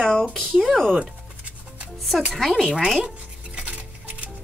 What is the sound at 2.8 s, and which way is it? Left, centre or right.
Speech, centre.